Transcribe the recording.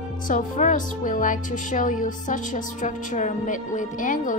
So first, we like to show you such a structure made with angle